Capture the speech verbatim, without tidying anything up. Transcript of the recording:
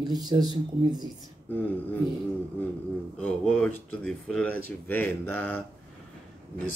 English zwa zwi nkumedzisa. Mm, mm, mm, mm, mm. Oh, vho vha vha tshi to ḓi funela Tshivenḓa ndi.